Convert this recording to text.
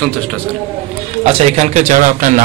সন্তুষ্ট স্যার। আচ্ছা, এখানকার যারা আপনার।